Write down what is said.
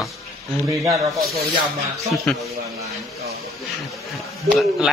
Gorengan rokok Surya masuk.